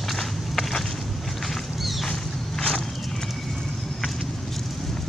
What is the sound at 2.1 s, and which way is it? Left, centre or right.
Vehicle, left.